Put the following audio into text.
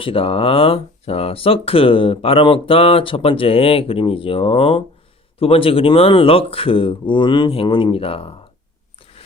봅시다. 자, suck, 빨아먹다 첫 번째 그림이죠. 두 번째 그림은 luck, 운, 행운입니다.